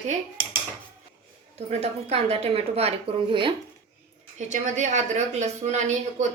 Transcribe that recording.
तोपर्यंत आपण कांदा टोमॅटो बारीक करून घेऊया. ह्याच्यामध्ये अद्रक, लसूण आणि.